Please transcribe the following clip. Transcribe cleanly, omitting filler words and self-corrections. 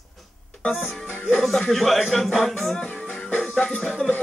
Und dafür wollte ich Tanzen. Darf ich bitte mit